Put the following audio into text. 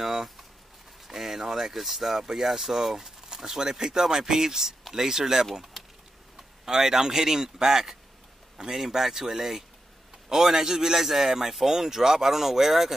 And all that good stuff. But yeah, so that's what I picked up, my peeps. Laser level. All right, I'm heading back. I'm heading back to LA. Oh, and I just realized that my phone dropped. I don't know where.